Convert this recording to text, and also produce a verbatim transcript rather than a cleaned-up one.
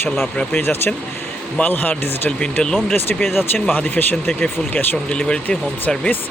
ইনশাল্লাহ আপনারা পেয়ে যাচ্ছেন। মালহা ডিজিটাল প্রিন্টের লোন ড্রেসটি পেয়ে যাচ্ছেন মাহাদি ফ্যাশন থেকে full cash on ডেলিভারিতে, হোম সার্ভিস।